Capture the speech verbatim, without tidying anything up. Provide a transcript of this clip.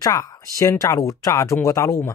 炸，先炸陆炸中国大陆吗？